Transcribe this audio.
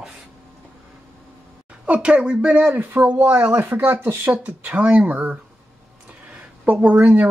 Okay, we've been at it for a while. I forgot to set the timer, but we're in there.